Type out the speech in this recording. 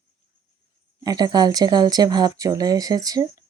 একটা কালচে কালচে ভাব চলে এসেছে।